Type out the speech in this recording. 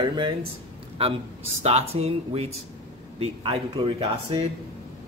Experiment. I'm starting with the hydrochloric acid.